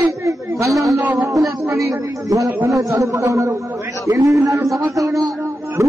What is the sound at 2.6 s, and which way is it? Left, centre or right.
A man's voice, right.